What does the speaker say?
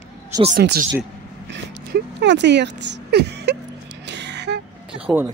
شنو استنتجتي؟ ما تيقتش. كيخونك.